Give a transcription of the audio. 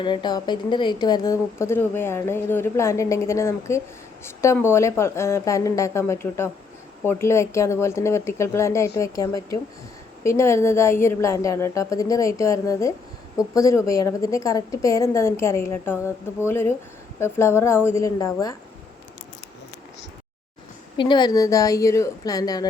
കേട്ടോ. അപ്പോൾ ഇതിന്റെ റേറ്റ് വരുന്നത് 30 രൂപയാണ്. ഇത് ഒരു പ്ലാന്റ് ഉണ്ടെങ്കിൽ തന്നെ നമുക്ക് ഇഷ്ടം പോലെ പ്ലാന്റ് ഉണ്ടാക്കാൻ പറ്റും കേട്ടോ. പോട്ടിൽ വെക്കാം, അതുപോലെ തന്നെ വെർട്ടിക്കൽ പ്ലാന്റ് ആയിട്ട് വെക്കാൻ പറ്റും. പിന്നെ വരുന്നത് ഈ ഒരു പ്ലാന്റ് ആണ് കേട്ടോ. അപ്പോൾ ഇതിന്റെ റേറ്റ് വരുന്നത് 30 രൂപയാണ്. അപ്പോൾ ഇതിന്റെ കറക്റ്റ് പേരെന്താണെന്ന് എനിക്കറിയില്ല കേട്ടോ. അതുപോലൊരു ഫ്ലവർ ആവും ഇതിലുണ്ടാവുക. പിന്നെ വരുന്നത് ഈ ഒരു പ്ലാന്റ് ആണ്.